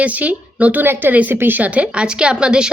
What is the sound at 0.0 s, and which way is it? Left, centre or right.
Speech, right.